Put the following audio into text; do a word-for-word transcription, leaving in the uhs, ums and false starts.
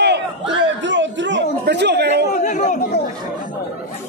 Draw, draw, draw.